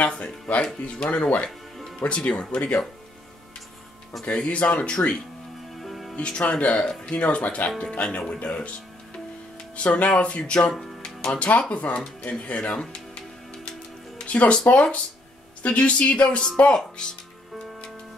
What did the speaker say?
Nothing, right? He's running away. What's he doing? Where'd he go? Okay, he's on a tree. He's trying to... He knows my tactic. I know it does. So now if you jump on top of him and hit him... See those sparks? Did you see those sparks?